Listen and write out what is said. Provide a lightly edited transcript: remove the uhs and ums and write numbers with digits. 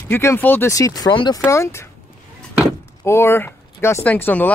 You can fold the seat from the front or gas tanks on the left.